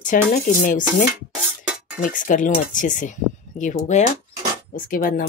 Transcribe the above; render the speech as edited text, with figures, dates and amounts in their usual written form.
अच्छा है ना कि मैं उसमें मिक्स कर लूँ अच्छे से। ये हो गया। उसके बाद।